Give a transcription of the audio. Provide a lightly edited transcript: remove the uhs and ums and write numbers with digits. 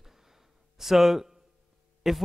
So if